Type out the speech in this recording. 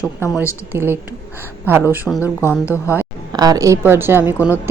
শুকনা মরিচটা দিলে একটু ভালো সুন্দর গন্ধ হয়। আর এই পর্যায়ে আমি কোনো